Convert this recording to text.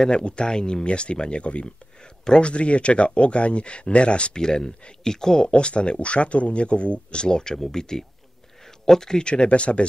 U tajnim mjestima njegovim. Proždrijet će ga oganj neraspiren i ko ostane u šatoru njegovu, zlo će mu biti. Otkriće nebesa bez.